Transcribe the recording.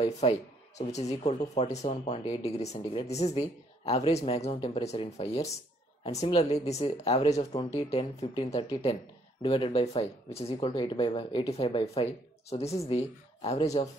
By 5, so which is equal to 47.8 degrees centigrade. This is the average maximum temperature in 5 years. And similarly, this is average of 20, 10, 15, 30, 10 divided by 5, which is equal to 85 by 5. So this is the average of